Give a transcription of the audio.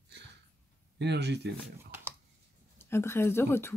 Énergie ténèbres. Adresse de retour.